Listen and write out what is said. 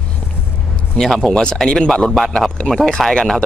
นี่ครับผมก็อันนี้เป็นบัตรรถบัสนะครับ มันก็คล้ายๆกันนะครับ